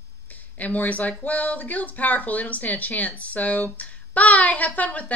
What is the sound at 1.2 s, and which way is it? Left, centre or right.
Speech, left.